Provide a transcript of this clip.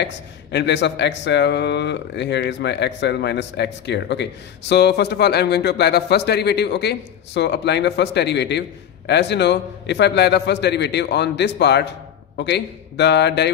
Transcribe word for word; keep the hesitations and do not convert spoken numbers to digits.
X in place of X L, here is my X L minus X square. Okay, so first of all, I'm going to apply the first derivative. Okay, so applying the first derivative, as you know, if I apply the first derivative on this part, okay, the derivative